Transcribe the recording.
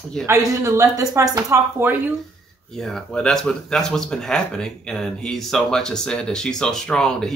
Yeah. Are you just gonna let this person talk for you? Yeah, well, that's what's been happening. And he so much has said that she's so strong that he